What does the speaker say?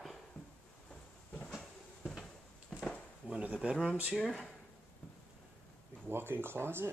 One of the bedrooms here. Big walk-in closet.